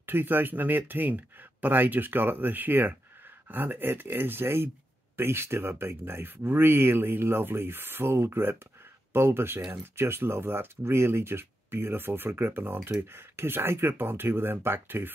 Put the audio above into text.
2018, but I just got it this year, and it is a beast of a big knife. Really lovely full grip, bulbous end. Just love that. Really just beautiful for gripping onto, because I grip onto with them back two.